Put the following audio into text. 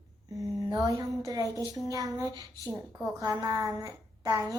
너 형들에게 식량을 싣고 가나안 땅에.